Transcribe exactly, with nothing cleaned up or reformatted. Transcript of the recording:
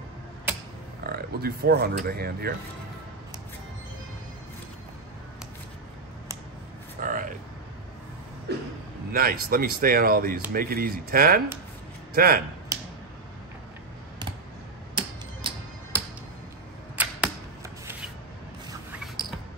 All right, we'll do four hundred a hand here. All right. Nice. Let me stay on all these. Make it easy. ten, ten.